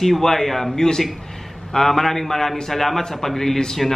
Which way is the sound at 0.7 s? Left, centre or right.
Centre.